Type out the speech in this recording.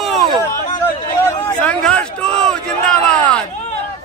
संघर्ष 2 जिंदाबाद।